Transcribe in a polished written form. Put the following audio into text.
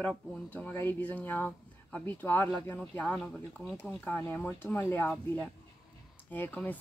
Però appunto magari bisogna abituarla piano piano, perché comunque un cane è molto malleabile, è come